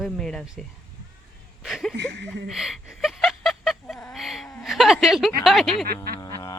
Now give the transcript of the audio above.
મેળવશે. ખાધેલું ખાઈ.